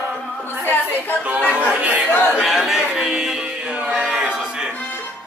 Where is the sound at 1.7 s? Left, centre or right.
Centre.